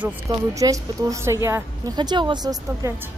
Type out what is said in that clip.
Вторую часть, потому что я не хотел вас заставлять.